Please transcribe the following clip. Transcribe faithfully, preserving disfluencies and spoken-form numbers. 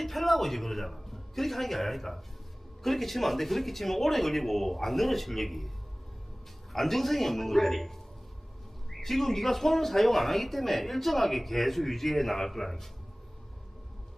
펴려고 이제 그러잖아. 그렇게 하는 게 아니라니까. 그렇게 치면 안 돼. 그렇게 치면 오래 걸리고 안 늘어, 실력이. 안정성이 없는 거지. 지금 네가 손을 사용 안 하기 때문에 일정하게 계속 유지해 나갈 거라니까.